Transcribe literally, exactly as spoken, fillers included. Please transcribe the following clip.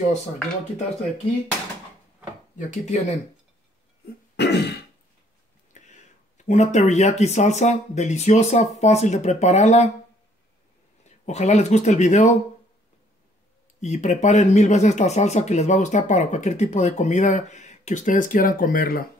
Yo voy a quitar esto de aquí. Y aquí tienen una teriyaki salsa deliciosa, fácil de prepararla. Ojalá les guste el video y preparen mil veces esta salsa que les va a gustar para cualquier tipo de comida que ustedes quieran comerla.